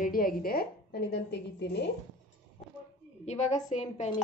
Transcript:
ರೆಡಿಯಾಗಿದೆ. ನಾನು ಇದನ್ನು ತೆಗಿತೀನಿ. ಇವಾಗ ಸೇಮ್ ಪ್ಯಾನಿಗೆ.